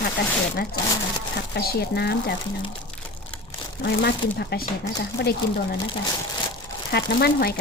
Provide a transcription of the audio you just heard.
ผักกระเฉดนะจ๊ะผักกระเฉดน้ำจ้ะพี่น้อง น้อยมากกินผักกระเฉดนะจ๊ะไม่ได้กินโดนแล้วนะจ๊ะ ผัดน้ำมันหอย.